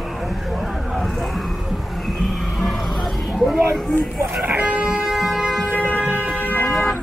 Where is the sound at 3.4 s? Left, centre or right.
Centre.